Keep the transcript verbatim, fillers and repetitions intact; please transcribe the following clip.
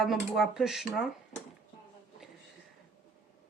Rano była pyszna.